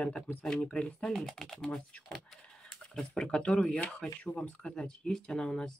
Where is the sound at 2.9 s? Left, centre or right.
Centre.